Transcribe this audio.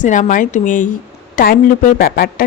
সিনেমায় তুমি এই টাইম লুপের ব্যাপারটা।